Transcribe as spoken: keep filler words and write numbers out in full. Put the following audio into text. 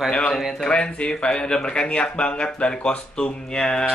Emang keren sih vibe-nya, dan mereka niat banget dari kostumnya.